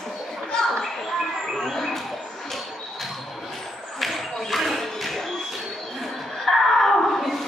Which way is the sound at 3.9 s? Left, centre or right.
Centre.